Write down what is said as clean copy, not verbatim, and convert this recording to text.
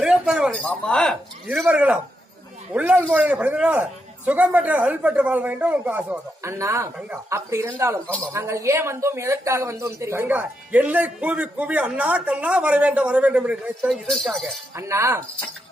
மாமா இருவர்களும் உள்ளல் மொழியை படுத்தனால் சுகம் பெற்ற அருள் பெற்று வாழ் வேண்டும் உங்க ஆசீர்வாதம். அண்ணா, அப்படி இருந்தாலும் நாங்கள் ஏன் வந்தோம், எதற்காக வந்தோம் தெரியுமா? என்னை கூவி கூவி அண்ணா கண்ணா வர வேண்டும் வர வேண்டும் என்று நினைத்த இதற்காக. அண்ணா.